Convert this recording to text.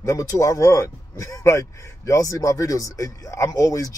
Number two, I run. Like, y'all see my videos. I'm always